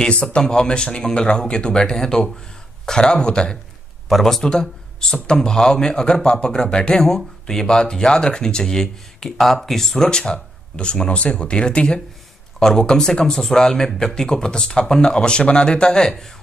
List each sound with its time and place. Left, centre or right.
0.1 s speech: centre
4.1 s speech: centre
10.0 s speech: centre